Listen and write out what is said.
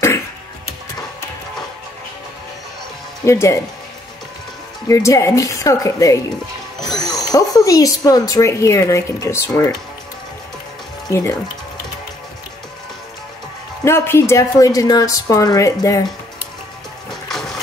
You're dead. You're dead. Okay, there you go. Hopefully he spawns right here and I can just work. You know. Nope, he definitely did not spawn right there.